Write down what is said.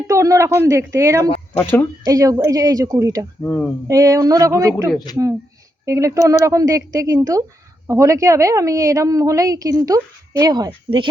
একটু অন্যরকম দেখতে, এরম। পাচ্ছ না? এই যে কুড়িটা, এ অন্যরকম একটু। দুটো কুড়ি আছে। এগুলো একটু অন্যরকম দেখতে, কিন্তু হলে কি হবে, আমি এরম হলেই কিন্তু এ হয় দেখে।